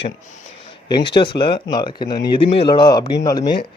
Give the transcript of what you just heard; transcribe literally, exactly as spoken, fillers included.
யங்ஸ்டர்ஸில் நாளைக்கு நீ எதுவுமே இல்லைடா அப்படின்னாலுமே.